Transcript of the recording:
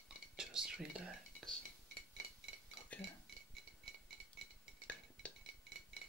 Just relax. Okay? Good.